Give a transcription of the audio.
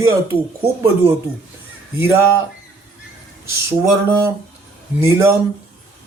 હતું, ખૂબ બધું હતું. હીરા, સુવર્ણ, નીલમ.